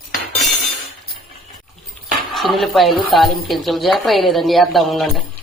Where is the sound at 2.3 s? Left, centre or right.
Centre.